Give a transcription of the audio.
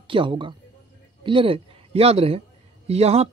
क्या होगा? क्लियर है? याद रहे यहाँ।